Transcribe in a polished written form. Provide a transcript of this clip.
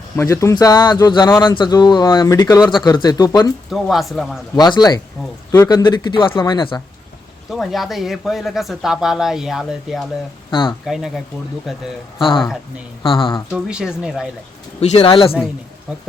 म्हणजे तुमचा जो जनावरांचा जो मेडिकलवरचा खर्च आहे तो पण तो वाचला माझा. वाचलाय? हो. तो एकंदरीत किती वाचला महिन्याचा? तो म्हणजे आता हे पहिलं कसं ताप आला, हे आलं, ते आलं, काही ना काही पोट दुखत, चारा खात नाही. हा हा हा तो विषयच नाही राहिलाय. विषय राहिलाच नाही. नाही, फक्त.